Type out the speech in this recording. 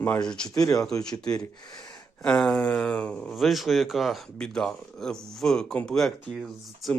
Майже 4, а то й 4. Вийшла яка біда. В комплекті з цим.